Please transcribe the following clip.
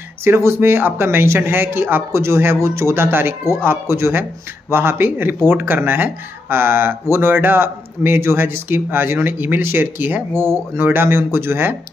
सिर्फ उसमें आपका मेंशन है कि आपको जो है वो 14 तारीख को आपको जो है वहाँ पे रिपोर्ट करना है। वो नोएडा में जो है जिन्होंने ईमेल शेयर की है वो नोएडा में उनको जो है।